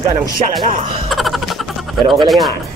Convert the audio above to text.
Ng shalala. Pero okay lang yan.